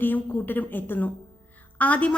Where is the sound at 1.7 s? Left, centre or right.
Left.